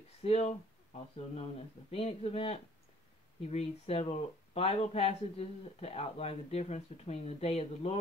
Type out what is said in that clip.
Seal, also known as the Phoenix event. He reads several Bible passages to outline the difference between the day of the Lord.